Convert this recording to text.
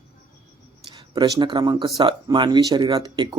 प्रश्न क्रमांक 7. मानवी शरीरात एकूण